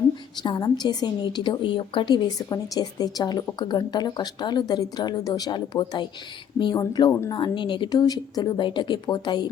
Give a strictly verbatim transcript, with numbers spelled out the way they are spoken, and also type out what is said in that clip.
స్నానం చేసే నీటిలో ఈ ఒక్కటి వేసుకొని చేస్తే చాలు, ఒక గంటలో కష్టాలు, దరిద్రాలు, దోషాలు పోతాయి. మీ ఒంట్లో ఉన్న అన్ని నెగిటివ్ శక్తులు బయటకి పోతాయి.